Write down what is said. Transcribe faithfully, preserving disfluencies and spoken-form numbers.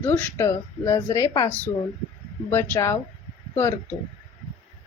दुष्ट नजरेपासून बचाव करतो.